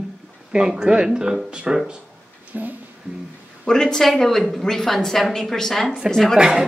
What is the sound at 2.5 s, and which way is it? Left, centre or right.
Speech, right.